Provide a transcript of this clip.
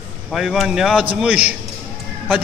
Hayvan ne acımış. Hadi.